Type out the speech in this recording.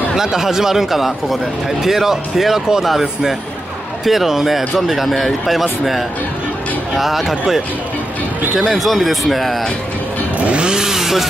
なんか始まるんかな、ここで。はい、ピエロコーナーですね。ピエロのね、ゾンビがね、いっぱいいますね。あー、かっこいい。イケメンゾンビですね。そし